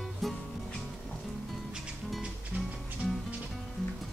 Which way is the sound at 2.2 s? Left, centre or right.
Centre.